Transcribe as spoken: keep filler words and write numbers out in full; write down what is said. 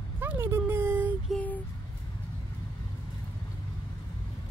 Hi, little nugget.